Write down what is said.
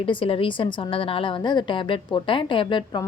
சில ரீசன் சொன்னதுனால வந்து அது டேப்லெட் போட்டேன். டேப்லெட் ரொம்ப.